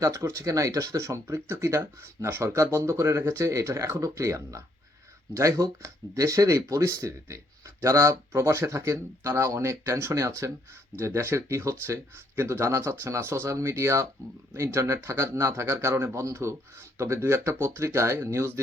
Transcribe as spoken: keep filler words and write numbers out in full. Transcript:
কাজ করছে কিনা, এটার সাথে সম্পৃক্ত কিনা, না সরকার বন্ধ করে রেখেছে, এটা এখনও ক্লিয়ার না। যাই হোক, দেশের এই পরিস্থিতিতে যারা প্রবাসে থাকেন তারা অনেক টেনশনে আছেন যে দেশের কি হচ্ছে, কিন্তু জানা যাচ্ছে না। Social media, internet থাকার না থাকার কারণে বন্ধ। তবে দুই একটা পত্রিকায় নিউজ।